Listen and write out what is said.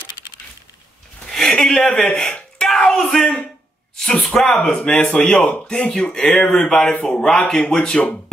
11,000 subscribers, man. So yo, thank you everybody for rocking with your